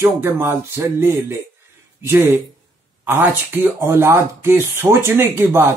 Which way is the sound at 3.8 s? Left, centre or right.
Right.